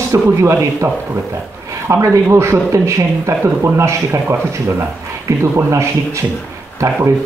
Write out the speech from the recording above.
পুঁজিবাদীর তৎপরতা। আমরা দেখব সত্যেন সেন, তার তো উপন্যাস লেখার কথা ছিল না, কিন্তু উপন্যাস লিখছেন। তারপরে